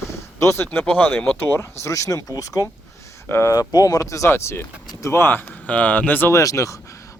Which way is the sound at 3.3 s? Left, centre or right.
Left.